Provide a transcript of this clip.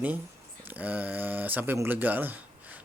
Ni sampai menggelegak lah.